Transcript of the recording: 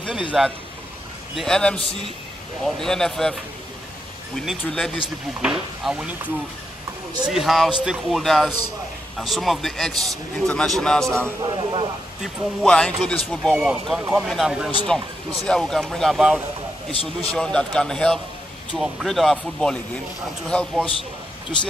The thing is that the LMC or the NFF, we need to let these people go, and we need to see how stakeholders and some of the ex-internationals and people who are into this football world can come in and brainstorm to see how we can bring about a solution that can help to upgrade our football again and to help us to see.